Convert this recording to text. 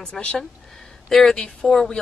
Transmission. They're the four-wheel.